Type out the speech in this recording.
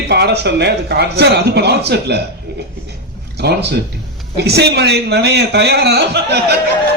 பாட சொன்னேன், அது சார், அது கான்சர்ட்ல கான்சர்ட். இசைமழை நனைய தயாரா?